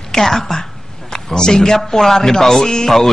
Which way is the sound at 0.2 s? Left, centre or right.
Centre.